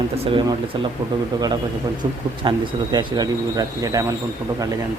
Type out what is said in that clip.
नंतर सगळे म्हटले, चला फोटो बिटो काढा कसे, पण खूप खूप छान दिसत होते अशी गाडी. रात्रीच्या टायमाला पण फोटो काढल्याच्यानंतर.